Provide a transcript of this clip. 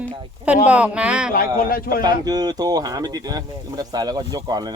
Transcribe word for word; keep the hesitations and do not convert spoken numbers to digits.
เพิ่นบอกนะ หลายคนแล้วช่วย กัปตันคือโทรหาไม่ติดนะคือไม่รับสายแล้วก็ยกก่อนเลยนะ